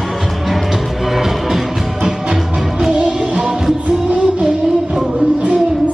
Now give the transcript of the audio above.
英雄知己配英。